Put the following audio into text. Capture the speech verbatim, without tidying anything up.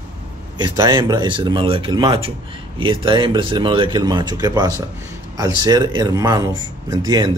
Esta hembra es hermano de aquel macho y esta hembra es hermano de aquel macho. ¿Qué pasa? Al ser hermanos, ¿me entiendes?